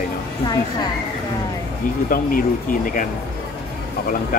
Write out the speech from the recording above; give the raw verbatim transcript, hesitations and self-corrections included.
เนาะ ใช่ค่ะใช่ นี่คือต้องมี routine ในการ ออกกำลังกาย